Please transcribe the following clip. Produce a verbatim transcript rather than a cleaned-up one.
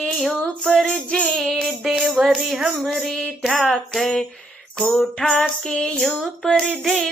ऊपर जे देवर हमरे ढाके, कोठा के ऊपर।